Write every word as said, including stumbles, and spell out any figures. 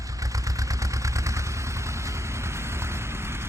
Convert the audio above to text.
(no speech)